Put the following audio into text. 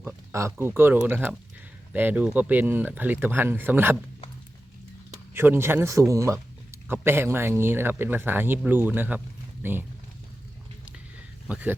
Google ดูนะครับ แปลดูก็เป็นผลิตภัณฑ์สำหรับ ชนชั้นสูงแบบเขาแปลมาอย่างนี้นะครับ เป็นภาษาฮิบรูนะครับ นี่ มะเขือ